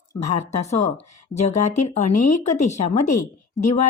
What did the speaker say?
भारतासह जगातील अनेक देशामध्ये दिवाळी.